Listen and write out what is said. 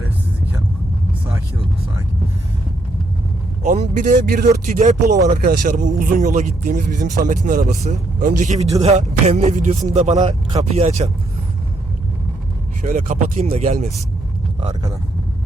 Şerefsizlik yapma. Sakin ol, sakin. Onun bir de 1.4 TDI Polo var arkadaşlar. Bu uzun yola gittiğimiz bizim Samet'in arabası. Önceki videoda BMW videosunda bana kapıyı açan. Şöyle kapatayım da gelmesin arkadan.